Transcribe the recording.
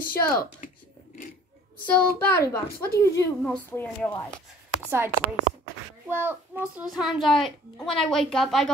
Show. So, Batterybox, what do you do mostly in your life besides racing? Well, most of the times when I wake up, I go